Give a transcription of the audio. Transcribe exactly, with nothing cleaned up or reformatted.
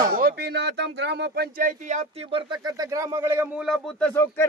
ಗೋಪಿನಾಥಂ ಗ್ರಾಮ ಪಂಚಾಯಿತಿ ವ್ಯಾಪ್ತಿ ಬರ್ತಕ್ಕಂಥ ಗ್ರಾಮಗಳಿಗೆ ಮೂಲಭೂತ ಸೌಕರ್ಯ.